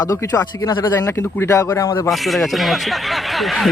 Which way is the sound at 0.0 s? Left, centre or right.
Centre.